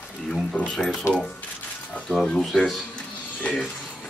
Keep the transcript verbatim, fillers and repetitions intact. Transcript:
Y un proceso a todas luces eh,